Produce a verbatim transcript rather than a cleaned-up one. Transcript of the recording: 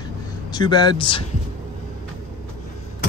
Two beds.